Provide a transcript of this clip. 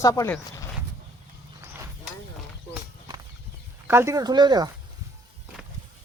सापडले का? काल तिकडे ठेवले होते का?